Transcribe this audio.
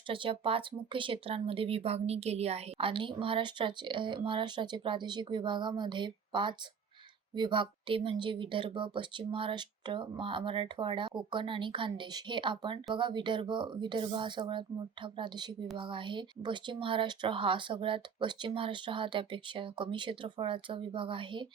महाराष्ट्राच्या पाच मुख्य क्षेत्रांमध्ये विभागणी केली आहे आणि महाराष्ट्राचे प्रादेशिक विभागामध्ये पाच विभाग, ते म्हणजे विदर्भ, पश्चिम महाराष्ट्र, मराठवाडा, कोकण आणि खानदेश. हे आपण बघा, विदर्भ हा सगळ्यात मोठा प्रादेशिक विभाग आहे. पश्चिम महाराष्ट्र हा त्यापेक्षा कमी क्षेत्रफळाचा विभाग आहे.